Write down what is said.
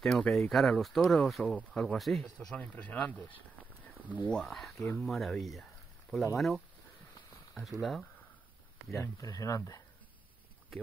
Tengo que dedicar a los toros o algo así. Estos son impresionantes. ¡Buah! ¡Qué maravilla! Pon la mano a su lado. Mirad. Impresionante. Qué